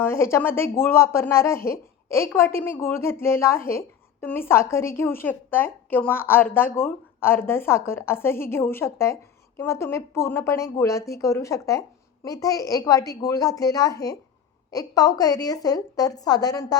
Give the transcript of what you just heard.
ह्याच्यामध्ये गूळ वापरणार आहे. एक वाटी मी गूळ घेतलेला आहे. तुम्ही साखरही घेऊ शकताय किंवा अर्धा गूळ अर्धा साखर असंही घेऊ शकताय किंवा तुम्ही पूर्णपणे गुळातही करू शकताय. मी इथे एक वाटी गूळ घातलेला आहे. एक पाव कैरी असेल तर साधारणतः.